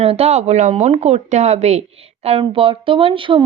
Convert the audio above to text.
অবলম্বন করতে হবে, কারণ বর্তমান সময়।